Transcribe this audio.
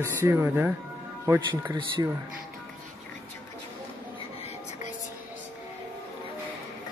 Красиво, да? Очень красиво.